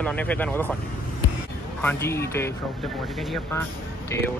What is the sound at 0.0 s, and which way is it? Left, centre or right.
Speech, centre.